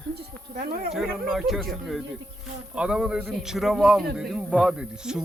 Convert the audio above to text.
Ben o Ceyranlar kesilmedi. Adama dedim çıra var mı dedim, var dedi. Su.